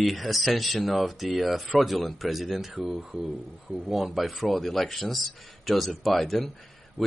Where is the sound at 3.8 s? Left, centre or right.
Centre.